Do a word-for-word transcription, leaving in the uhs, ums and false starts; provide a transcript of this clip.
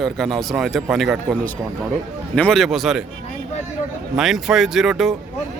ఎవరికైనా అవసరం అయితే పని కట్టుకొని చూసుకుంటున్నాడు. నెంబర్ చెప్పు ఒకసారి. Nine five zero two.